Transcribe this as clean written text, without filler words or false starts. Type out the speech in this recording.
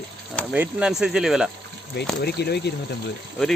വെയിറ്റിനനുസരിച്ചല്ലേ വില? വെയിറ്റ് ഒരു കിലോയ്ക്ക് 250. ഒരു.